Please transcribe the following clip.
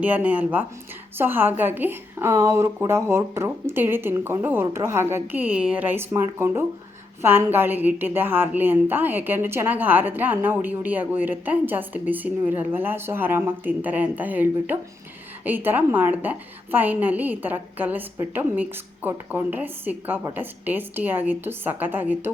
ಇಂಡಿಯಾನೇ ಅಲ್ವಾ? ಸೊ ಹಾಗಾಗಿ ಅವರು ಕೂಡ ಹೊರಟರು, ತಿಂಡಿ ತಿನ್ಕೊಂಡು ಹೊರಟರು. ಹಾಗಾಗಿ ರೈಸ್ ಮಾಡಿಕೊಂಡು ಫ್ಯಾನ್ ಗಾಳಿಗೆ ಇಟ್ಟಿದ್ದೆ ಹಾರಲಿ ಅಂತ. ಯಾಕೆಂದರೆ ಚೆನ್ನಾಗಿ ಹಾರಿದ್ರೆ ಅನ್ನ ಹುಡಿ ಹುಡಿಯಾಗೂ ಇರುತ್ತೆ, ಜಾಸ್ತಿ ಬಿಸಿನೂ ಇರಲ್ವಲ್ಲ, ಸೊ ಆರಾಮಾಗಿ ತಿಂತಾರೆ ಅಂತ ಹೇಳಿಬಿಟ್ಟು ಈ ಥರ ಮಾಡಿದೆ. ಫೈನಲಿ ಈ ಥರ ಕಲಿಸ್ಬಿಟ್ಟು ಮಿಕ್ಸ್ ಕೊಟ್ಕೊಂಡ್ರೆ ಸಿಕ್ಕಾಪಟ್ಟೆ ಟೇಸ್ಟಿಯಾಗಿತ್ತು, ಸಖತ್ತಾಗಿತ್ತು.